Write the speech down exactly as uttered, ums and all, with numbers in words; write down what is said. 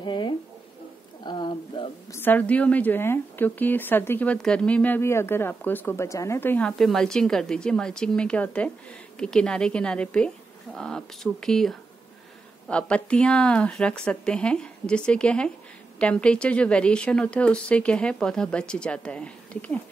है सर्दियों में जो है, क्योंकि सर्दी के बाद गर्मी में भी अगर आपको इसको बचाना है तो यहाँ पे मल्चिंग कर दीजिए। मल्चिंग में क्या होता है कि किनारे किनारे पे आप सूखी पत्तियां रख सकते हैं, जिससे क्या है टेम्परेचर जो वेरिएशन होता है उससे क्या है पौधा बच जाता है, ठीक है।